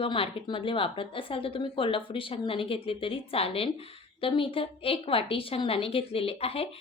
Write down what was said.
मार्केटमधले वापरत असाल तर तुम्ही कोल्हापुरी शेंगदाणे घेतले तरी चालेल. तर मी इथं एक वाटी शेंगदाणे घेतलेले आहे.